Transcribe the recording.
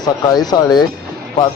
सकाळी 5:30.